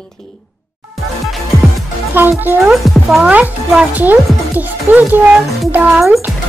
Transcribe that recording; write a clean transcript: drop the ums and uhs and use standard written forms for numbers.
थी। Thank you for watching this video. Don't